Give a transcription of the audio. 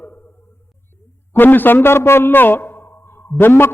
కొన్ని సందర్భాల్లో బొమ్మ.